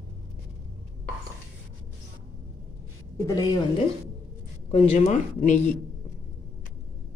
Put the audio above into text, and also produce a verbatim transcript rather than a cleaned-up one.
இதுலேயே வந்து கொஞ்சமாக நெய்.